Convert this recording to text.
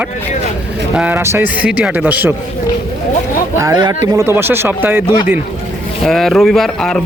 Rajshahi city হাটে দর্শক। আর এই হাটটি মূলত বসে সপ্তাহে 2 দিন, রবিবার আর।